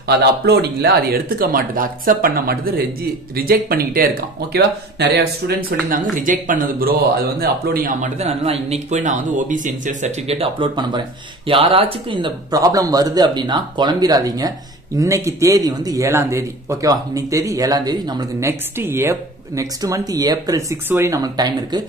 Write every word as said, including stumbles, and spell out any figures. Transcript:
அது அப்லோடிங்ல அது எடுத்துக்க மாட்டுது, அக்செப்ட் பண்ண மாட்டுது, ரெஜி ரிஜெக்ட் பண்ணிக்கிட்டே இருக்கான். ஓகேவா? நிறைய ஸ்டூடெண்ட்ஸ் சொல்லியிருந்தாங்க ரிஜெக்ட் பண்ணது ப்ரோ, அது வந்து அப்லோடிங் ஆக மாட்டுது. அதனால நான் இன்னைக்கு போய் நான் வந்து OBC NCL certificate upload பண்ண போறேன். யாராச்சுக்கும் இந்த ப்ராப்ளம் வருது அப்படின்னா குழம்பிடாதீங்க. இன்னைக்கு தேதி வந்து ஏழாம் தேதி. ஓகேவா? இன்னைக்கு தேதி ஏழாம் தேதி. நம்மளுக்கு நெக்ஸ்ட் ஏப் next month April six வரையும் நமக்கு டைம் இருக்கு.